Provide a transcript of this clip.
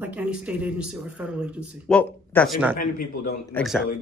Like any state agency or federal agency. Well, that's not... Independent people don't necessarily.